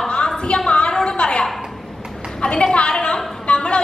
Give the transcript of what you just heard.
RCM ആരോടും പറയാം. അതിന്റെ കാരണം നമ്മൾ.